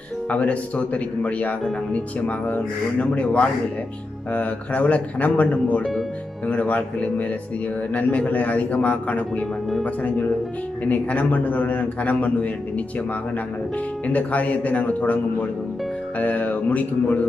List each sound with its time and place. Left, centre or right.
0.3 s speech: left
14.0 s speech: left
16.2 s speech: left